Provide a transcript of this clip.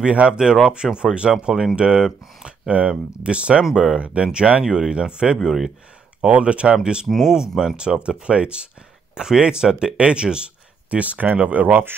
We have the eruption, for example, in the December, then January, then February. All the time, this movement of the plates creates at the edges this kind of eruption.